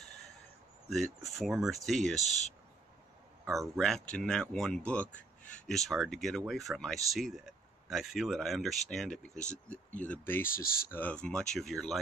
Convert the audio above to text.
that former theists are wrapped in that one book is hard to get away from. I see that. I feel it. I understand it because the basis of much of your life.